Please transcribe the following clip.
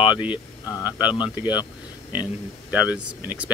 About a month ago, and that was an expensive.